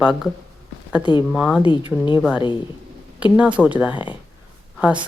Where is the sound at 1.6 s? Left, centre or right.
Centre.